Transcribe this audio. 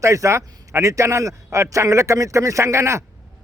आणि त्यांना चांगलं कमीत कमी सांगा ना.